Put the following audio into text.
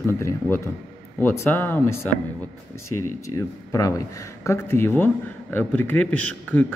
Смотри, вот он. Вот самый-самый вот серии правый. Как ты его прикрепишь к